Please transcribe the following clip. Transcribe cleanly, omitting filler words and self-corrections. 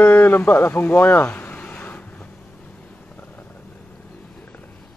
Nampaklah pungguangnya.